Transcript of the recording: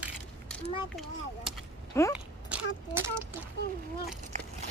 엄마 좋아요. 응? 사투 사투 때문에.